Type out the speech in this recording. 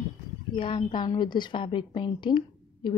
Yeah, I'm done with this fabric painting.